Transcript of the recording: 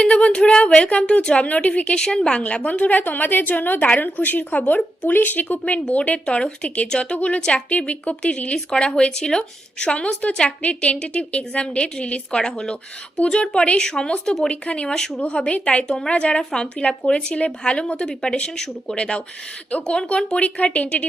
বন্ধুরা, welcome to Job Notification Bangla. বন্ধুরা, তোমাদের জন্য দারুণ খুশির খবর। পুলিশ রিক্রুটমেন্ট বোর্ডের তরফ থেকে যতগুলো চাকরির বিজ্ঞপ্তি রিলিজ করা হয়েছিল, সমস্ত চাকরির tentative exam date release করা হলো। পুজোর পরে সমস্ত পরীক্ষা নেওয়া শুরু হবে, তাই তোমরা যারা form fill up করেছিলে, ভালো মতো প্রিপারেশন শুরু করে দাও। তো কোন কোন পরীক্ষার টেন্টেটিভ